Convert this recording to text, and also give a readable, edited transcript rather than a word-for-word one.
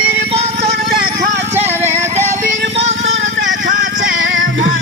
মতন দেখাচ্ছে রে, দেবীর মতন দেখাচ্ছে।